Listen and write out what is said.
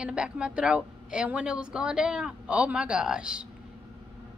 In the back of my throat, and when it was going down, oh my gosh.